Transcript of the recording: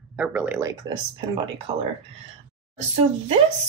I really like this pen body color. So this